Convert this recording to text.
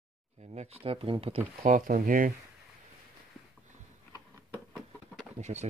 Okay, next step, we're going to put the cloth on here. Make sure it stays.